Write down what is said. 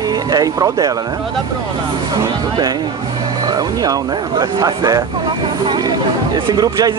É em prol dela, né? Em prol da Bruna. Muito bem. É união, né? Tá certo. Esse grupo já existe.